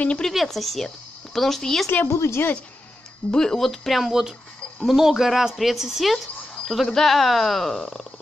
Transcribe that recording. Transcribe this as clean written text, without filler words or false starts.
Не привет, сосед. Потому что если я буду делать вот прям вот много раз привет, сосед, то тогда.